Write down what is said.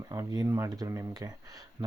ಅವ್ರು ಏನು ಮಾಡಿದರು ನಿಮಗೆ?